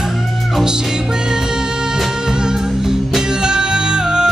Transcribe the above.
Oh, she will be loved.